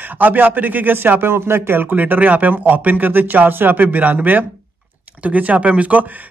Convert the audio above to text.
अब यहाँ पे देखिए गाइस यहाँ पे हम अपना कैलकुलेटर यहाँ पे हम ओपन करते हैं, 400 यहाँ पे 92 है। तो गाइस यहाँ पे हम इसको